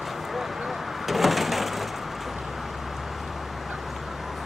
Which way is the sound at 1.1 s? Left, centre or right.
Centre.